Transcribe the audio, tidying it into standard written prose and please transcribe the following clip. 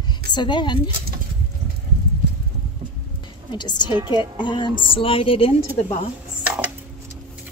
So then I just take it and slide it into the box.